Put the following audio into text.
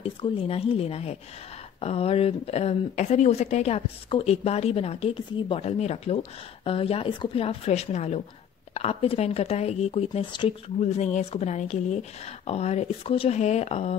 इसको लेना ही लेना है। और ऐसा भी हो सकता है कि आप इसको एक बार ही बना के किसी बॉटल में रख लो या इसको फिर आप फ्रेश बना लो, आप पे डिपेंड करता है। ये कोई इतने स्ट्रिक्ट रूल्स नहीं है इसको बनाने के लिए। और इसको जो है।